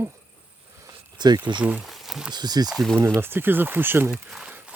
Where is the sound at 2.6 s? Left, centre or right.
Right.